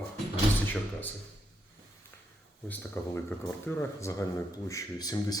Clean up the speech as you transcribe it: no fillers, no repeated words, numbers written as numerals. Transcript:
В місті Черкаси. Ось така велика квартира загальною площею 70.